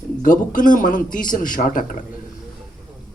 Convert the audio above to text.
గబుక్కున మనం తీసిన షాట్ అక్కడ.